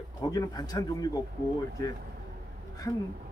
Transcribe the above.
거기는 반찬 종류가 없고 이렇게 한.